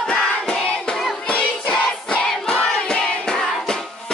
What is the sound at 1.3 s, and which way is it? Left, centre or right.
Music, left.